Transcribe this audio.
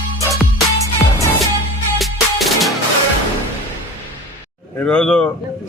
ఈరోజు